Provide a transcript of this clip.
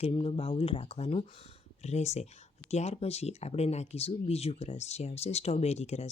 ક્રીમનું bowl રાખવાનું રહેશે. ત્યાર પછી આપણે નાખીશું બીજું ક્રશ, જે આવશે સ્ટ્રોબેરી ક્રશ.